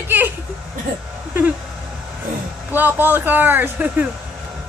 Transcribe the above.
Blow up all the cars.